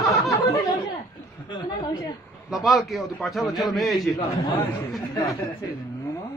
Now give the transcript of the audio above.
ལ་པ་ལ་སྐད་འོ་དེ་བག་ཆགས་ལ་ཁྱོད་ལ་མེད་ཞེས།